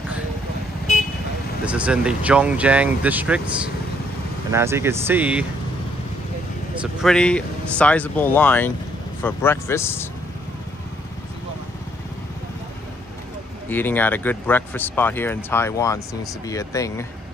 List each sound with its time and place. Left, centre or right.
1.7 s speech: centre
6.8 s speech: centre
13.7 s speech: centre